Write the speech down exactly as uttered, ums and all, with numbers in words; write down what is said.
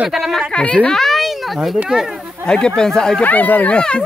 La mascarilla. ¿Sí? Ay, no, hay que, hay que pensar, hay que pensar en eso.